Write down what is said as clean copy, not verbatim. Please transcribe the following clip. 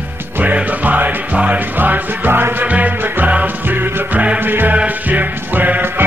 We're the mighty fighting Lions who drive them in the ground to the Premiership we're